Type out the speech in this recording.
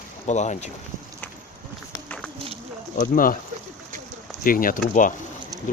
Балаганчик. Одна фігня труба.